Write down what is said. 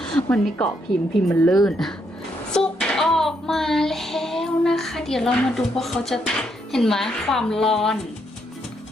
มันไม่เกาะพิมพ์พิมพ์มันลื่น สุกออกมาแล้วนะคะ เดี๋ยวเรามาดูว่าเขาจะเห็นไหมความร้อน